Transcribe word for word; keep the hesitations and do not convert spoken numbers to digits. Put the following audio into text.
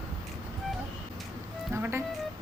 നോക്കട്ടെ.